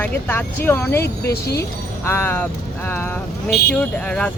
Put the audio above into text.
আগে তার চেয়ে অনেক বেশি ম্যাচিউরড।